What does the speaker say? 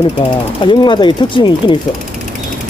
보니까 역마다 이 특징이 있긴 있어.